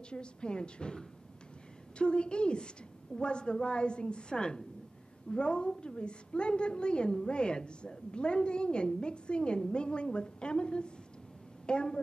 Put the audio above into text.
Nature's pantry. To the east was the rising sun, robed resplendently in reds, blending and mixing and mingling with amethyst, amber.